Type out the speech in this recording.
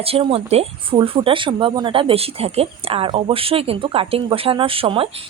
গাছের মধ্যে ফুল ফোটার সম্ভাবনাটা বেশি থাকে। আর অবশ্যই কিন্তু কাটিং বসানোর সময়।